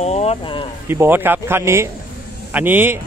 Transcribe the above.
ท พี่โบ๊ทครับคันนี้ อันนี้